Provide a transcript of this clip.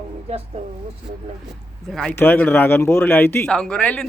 मी जास्त उचलत नाही. तुझ्याकडे रागान पोरले आहे ती. सांगू राहिली.